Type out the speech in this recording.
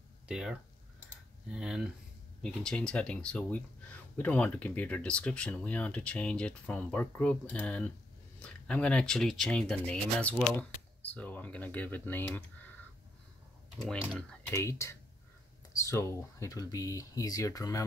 There, and we can change settings. So we don't want to computer description, we want to change it from workgroup, and I'm gonna actually change the name as well. So I'm gonna give it name Win8, so it will be easier to remember.